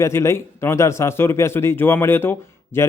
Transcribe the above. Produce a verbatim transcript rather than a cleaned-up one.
રૂપિયાથી લઈ ત્રણ હજાર સાતસો રૂપિયા સુધી જોવા મળ્યો હતો. જ્યારે.